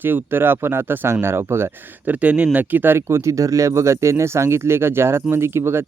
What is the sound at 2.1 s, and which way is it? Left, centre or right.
Speech, centre.